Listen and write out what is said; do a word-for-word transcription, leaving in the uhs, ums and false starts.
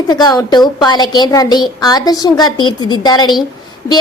గా ఉంటూ పాల కేంద్రాన్ని ఆదర్శంగా తీర్చిదిద్దాలని.